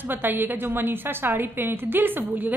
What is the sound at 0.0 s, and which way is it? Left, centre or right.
A woman's voice, right.